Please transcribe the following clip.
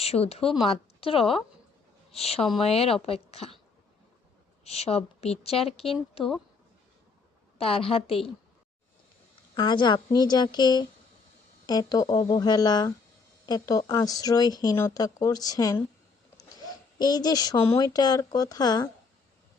শুধুমাত্র সময়ের অপেক্ষা। সব বিচার কিন্তু তার হাতেই। আজ আপনি যাকে এত অবহেলা, এত আশ্রয়হীনতা করছেন, এই যে সময়টার কথা।